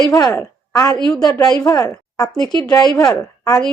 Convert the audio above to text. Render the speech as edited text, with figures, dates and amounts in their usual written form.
Driver? Are you the driver? আপনি কি driver? Are.